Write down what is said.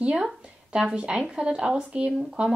Hier darf ich ein Credit ausgeben,